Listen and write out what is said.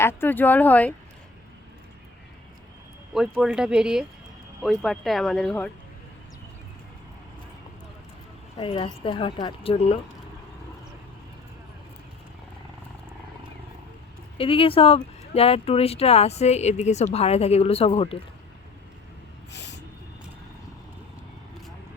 এত জল হয়, ওই পোলটা পেরিয়ে ওই পারটায় আমাদের ঘর। এই রাস্তায় হাঁটার জন্য। এদিকে সব যারা টুরিস্টরা আসে, এদিকে সব ভাড়া থাকে, এগুলো সব হোটেল।